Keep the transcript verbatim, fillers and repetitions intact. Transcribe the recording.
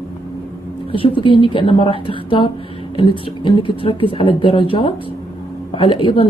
أشوفك هني كأنما راح تختار إنك تركز على الدرجات وعلى أيضا.